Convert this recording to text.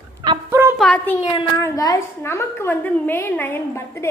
அப்புறம் பார்த்தீங்கன்னா கைஸ், நமக்கு வந்து May 9 birthday.